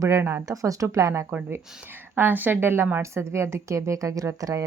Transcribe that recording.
ಬಿಡೋಣ ಅಂತ first plan ಹಾಕ್ಕೊಂಡ್ವಿ. ಶೆಡ್ಡೆಲ್ಲ ಮಾಡಿಸಿದ್ವಿ, ಅದಕ್ಕೆ ಬೇಕಾಗಿರೋ ಥರ.